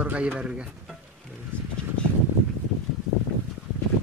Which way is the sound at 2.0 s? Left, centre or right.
Centre.